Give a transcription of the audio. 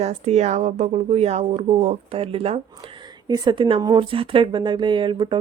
ಜಾಸ್ತಿ ಯಾವ ಹಬ್ಬಗಳಿಗೂ ಯಾವ ಊರಿಗೂ ಹೋಗ್ತಾ ಇರಲಿಲ್ಲ. ಈ ಸತಿ ನಮ್ಮೂರ ಜಾತ್ರೆಗೆ ಬಂದಾಗಲೇ ಹೇಳ್ಬಿಟ್ಟು.